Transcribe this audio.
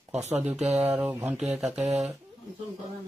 কষ্ট দিওঁতে আৰু ভণ্টিয়ে তাকে।